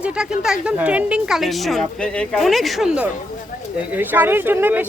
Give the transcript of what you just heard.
যেটা কিন্তু একদম ট্রেন্ডিং কালেকশন, অনেক সুন্দর। শাড়ির জন্য।